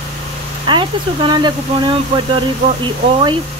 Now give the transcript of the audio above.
A este es su canal de cuponeo en Puerto Rico y hoy